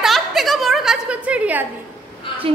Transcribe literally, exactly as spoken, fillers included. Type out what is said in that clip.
তার থেকে বড় কাজ করছে রিয়াদি।